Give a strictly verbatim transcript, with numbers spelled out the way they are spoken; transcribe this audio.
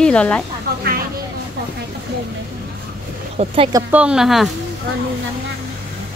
Là lấy. Hồ Tháiกระโปรงนะฮะ เออนุ่งงาม.